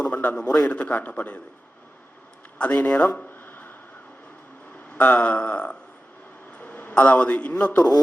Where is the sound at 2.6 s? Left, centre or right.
Left.